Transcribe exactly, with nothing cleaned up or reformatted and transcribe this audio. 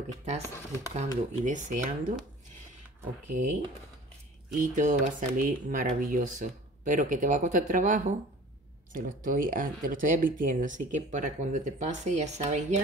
Que estás buscando y deseando, ok, y todo va a salir maravilloso, pero que te va a costar trabajo, se lo estoy, te lo estoy advirtiendo, así que para cuando te pase ya sabes ya.